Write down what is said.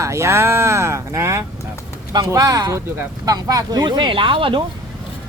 ยานะ บังฟ้า สูตรอยู่ครับ บังฟ้าเคย ดูเซ่แล้วอ่ะดู